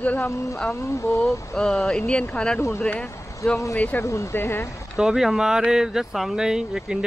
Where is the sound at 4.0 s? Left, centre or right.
Left.